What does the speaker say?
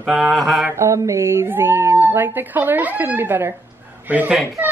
Back. Amazing. The colors couldn't be better. What do you think?